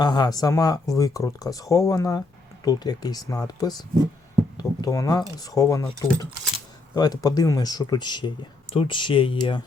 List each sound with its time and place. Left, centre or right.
0.0 s speech: centre